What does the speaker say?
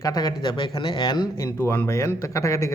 কাটাকাটি যাবে এখানে n into one by n। তো কাটাকাটি।